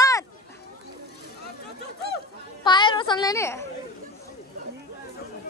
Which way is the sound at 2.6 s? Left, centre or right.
Centre.